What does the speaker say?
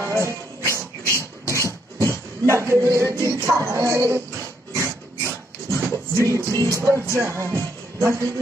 नखरे दिखाए, सीटी बजाए।